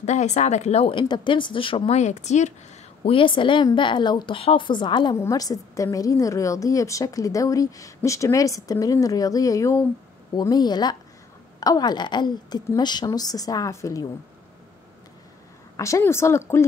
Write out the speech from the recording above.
ده هيساعدك لو انت بتنسى تشرب مية كتير. ويا سلام بقى لو تحافظ على ممارسة التمارين الرياضية بشكل دوري، مش تمارس التمارين الرياضية يوم ومية لأ، أو على الأقل تتمشى نص ساعة في اليوم عشان يوصلك كل.